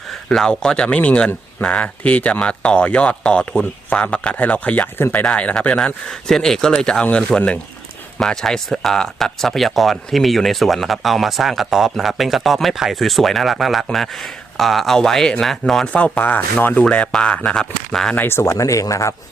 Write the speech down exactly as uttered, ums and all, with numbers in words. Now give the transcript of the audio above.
เราก็จะไม่มีเงินนะที่จะมาต่อยอดต่อทุนฟาร์มปลากัดให้เราขยายขึ้นไปได้นะครับ เพราะฉะนั้นเซียนเอกก็เลยจะเอาเงินส่วนหนึ่ง มาใช้อ่าตัดทรัพยากรที่มีอยู่ในสวนนะครับ เอามาสร้างกระต๊อบนะครับ เป็นกระต๊อบไม้ไผ่สวยๆน่ารักน่ารักนะ อ่าเอาไว้นะนอนเฝ้าปลานอนดูแลปลานะครับนะในสวนนั่นเองนะครับ